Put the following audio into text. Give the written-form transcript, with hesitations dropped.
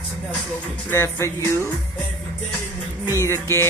Left for you. Meet again.